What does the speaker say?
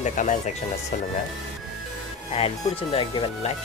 இந்த கமெண்ட் செக்ஷனில் சொல்லுங்கள். அண்ட் பிடிச்சிருந்தா give a like.